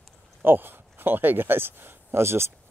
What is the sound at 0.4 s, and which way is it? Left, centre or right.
Speech, right.